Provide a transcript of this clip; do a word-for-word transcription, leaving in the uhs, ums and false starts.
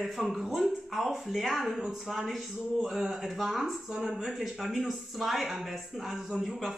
Von Grund auf lernen, und zwar nicht so äh, advanced, sondern wirklich bei minus zwei am besten, also so ein Yoga.